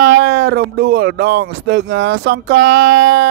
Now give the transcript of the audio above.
រំដួលដងស្ទឹងសង្កែ។